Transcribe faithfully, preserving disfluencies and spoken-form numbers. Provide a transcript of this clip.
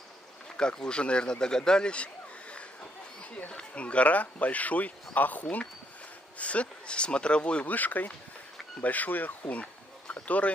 Как вы уже, наверное, догадались, гора Большой Ахун с смотровой вышкой Большой Ахун, который